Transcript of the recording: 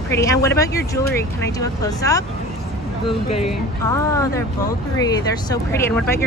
Pretty. And what about your jewelry? Can I do a close-up? Bulgari. Oh, they're Bulgari. They're so pretty. And what about your